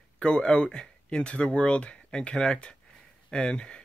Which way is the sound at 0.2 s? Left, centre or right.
Centre.